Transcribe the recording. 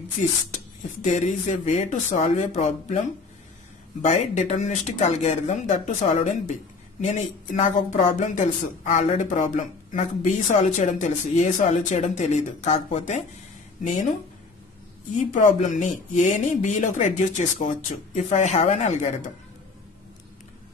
Exist if there is a way to solve a problem by deterministic algorithm that to solved in B. నాకు ఒక problem తెలుసు, already problem, నాకు B solve చేయడం తెలుసు, ఏ solve చేయడం తెలియదు. కాకపోతే నేను ఈ ప్రాబ్లమ్ని ఏని బిలోకి రెడ్యూస్ చేసుకోవచ్చు if I have an algorithm.